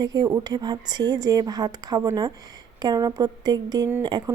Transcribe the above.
থেকে উঠে ভাবছি যে ভাত খাবো না, কেননা প্রত্যেক দিন এখন।